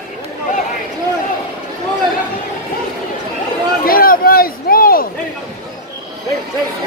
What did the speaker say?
Get up, Bryce, roll.